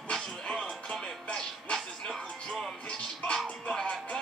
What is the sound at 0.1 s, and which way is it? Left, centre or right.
Music, centre.